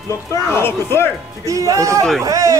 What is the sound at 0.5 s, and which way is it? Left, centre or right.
Speech, left.